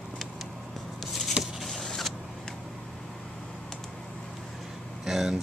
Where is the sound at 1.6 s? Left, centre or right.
Centre.